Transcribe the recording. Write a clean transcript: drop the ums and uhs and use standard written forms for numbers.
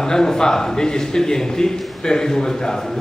Andranno fatti degli espedienti per ridurre il traffico.